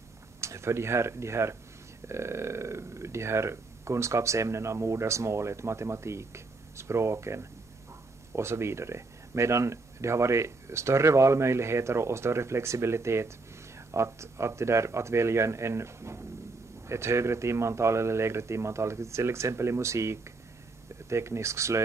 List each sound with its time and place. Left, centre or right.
0.4 s speech: right